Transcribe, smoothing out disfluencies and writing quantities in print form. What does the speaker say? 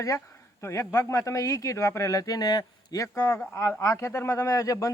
છે. તો એક ભાગમાં તમે ઈ કીટ વાપરેલ હતી ને એક આ ખેતરમાં તમે જે બંધ.